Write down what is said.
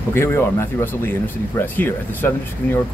Okay, here we are, Matthew Russell Lee, Inner City Press, here at the Southern District of New York.